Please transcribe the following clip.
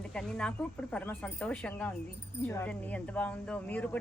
అందుకని నాకు ఇప్పుడు పరమ సంతోషంగా ఉంది. చూడండి ఎంత బాగుందో. మీరు కూడా.